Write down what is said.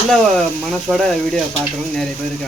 நல்ல மனசோட வீடியோ பார்க்குறவங்க நிறைய பேர் இருக்காங்க.